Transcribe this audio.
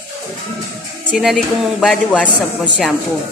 Sinali ku mung body wash ampong shampoo.